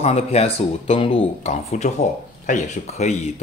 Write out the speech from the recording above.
行的 PS5 登录港服之后，它也是可以。